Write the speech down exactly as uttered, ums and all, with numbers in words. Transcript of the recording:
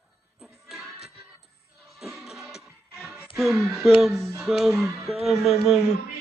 Bum, bum, bum, bum, bum, bum.